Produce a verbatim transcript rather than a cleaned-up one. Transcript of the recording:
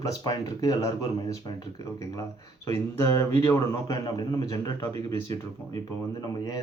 Plus point இருக்குது, எல்லாருக்கும் ஒரு மைனஸ் பாயிண்ட் இருக்குது, ஓகேங்களா? ஸோ இந்த வீடியோவோட நோக்கம் என்ன அப்படின்னா, நம்ம ஜென்ரல் டாபிக் பேசிகிட்டு இருக்கோம். இப்போ வந்து நம்ம ஏன்.